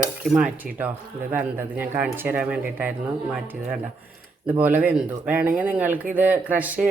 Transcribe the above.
മാറ്റിട്ടോ. ഇത് വെന്തത് ഞാൻ കാണിച്ചു തരാൻ വേണ്ടിയിട്ടായിരുന്നു മാറ്റിയത്. കണ്ടോ, ഇതുപോലെ വെന്തു. വേണമെങ്കിൽ നിങ്ങൾക്ക് ഇത് ക്രഷ്.